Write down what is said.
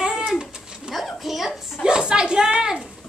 No, you can't. Yes, I can.